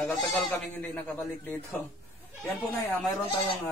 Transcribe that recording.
Tagal-tagal kami hindi nakabalik dito. Yan po, Nay, mayroon tayong